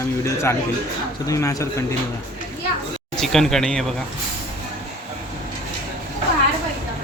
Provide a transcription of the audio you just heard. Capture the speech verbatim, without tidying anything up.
आम्ही व्हिडिओ चालू केली. सो तुम्ही माझ्यासोबत कंटिन्यू राहा. चिकन कढई आहे बघा.